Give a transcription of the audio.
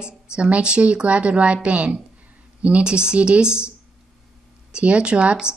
So make sure you grab the right band. You need to see these teardrops.